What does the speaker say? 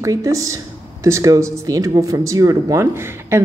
Integrate this. This goes, it's the integral from 0 to 1, and